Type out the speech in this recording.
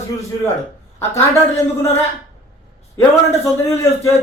సూర్యగాడు. ఆ కాంట్రాక్టర్లు ఎందుకున్నారా? ఏమనంటే సొంత నీళ్ళు.